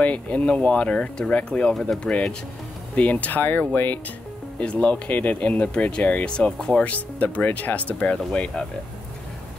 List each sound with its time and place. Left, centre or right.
0.0 s speech: left
1.7 s speech: centre
3.0 s speech: left
4.6 s speech: left
6.8 s speech: left